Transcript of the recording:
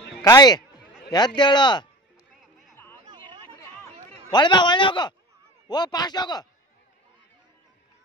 ಕಾಯಿ ಎದ್ದೇಳು, ಒಳ್ಳೆ ಬಾ, ಒಳ್ಳೆ ಹೋಗು, ಹೋಗ್ ಫಾಸ್ಟ್ ಹೋಗು.